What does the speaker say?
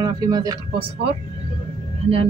في مضيق البوسفور. هنا.